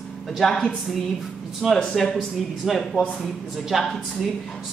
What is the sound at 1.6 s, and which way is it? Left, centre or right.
Speech, centre.